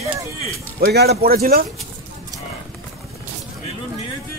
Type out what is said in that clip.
ওইখানটা পড়েছিল।